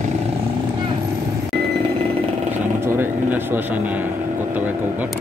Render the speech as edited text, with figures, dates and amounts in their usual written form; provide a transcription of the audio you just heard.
Selamat sore, inilah suasana Kota Waikabubak.